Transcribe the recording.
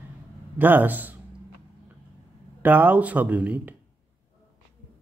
Thus, tau subunit.